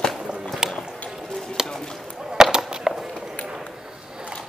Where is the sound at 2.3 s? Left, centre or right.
Right.